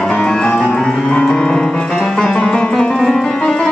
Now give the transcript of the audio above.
(no speech)